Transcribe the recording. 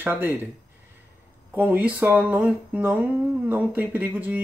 Lixadeira. Com isso, ela não tem perigo de